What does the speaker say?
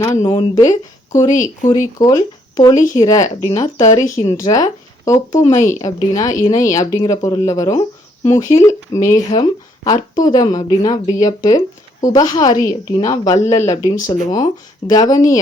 நோன்பு, குறி குறிக்கோள், பொழிகிற அப்படின்னா தருகின்ற, ஒப்புமை அப்படின்னா இணை அப்படிங்கிற பொருளில் வரும், முகில் மேகம், அற்புதம் அப்படின்னா வியப்பு, உபகாரி அப்படின்னா வள்ளல் அப்படின்னு சொல்லுவோம், கவனி.